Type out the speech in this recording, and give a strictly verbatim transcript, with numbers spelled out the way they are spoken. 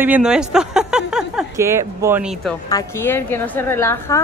Estoy viendo esto. Qué bonito. Aquí el que no se relaja.